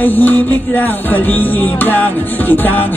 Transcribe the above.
Tahimik lang, palihim lang kitang.